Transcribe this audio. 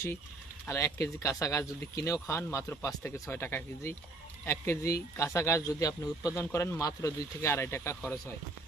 আর 1 KG কাঁচা ঘাস যদি কিনেও খান মাত্র 5 থেকে 6 টাকা কেজি। 1 কেজি কাঁচা ঘাস যদি আপনি উৎপাদন করেন মাত্র 2 থেকে 2.5 টাকা খরচ হয়।